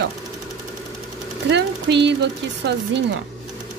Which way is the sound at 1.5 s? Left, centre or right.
Right.